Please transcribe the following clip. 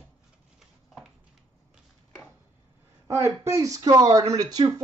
All right, base card number to 2.